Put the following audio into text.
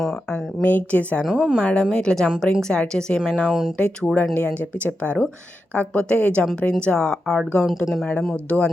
Make చేశాను. మేడమే ఇట్లా jump rings add చేసి ఏమైనా ఉంటే చూడండి అని చెప్పి చెప్పారు. కాకపోతే జంప్ రింగ్స్ ఆడ్గా ఉంటుంది మేడం, వద్దు అని.